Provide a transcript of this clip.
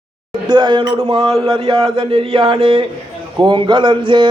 அயனொடுமால் அறியாத நெறியானே கோங்கலர்.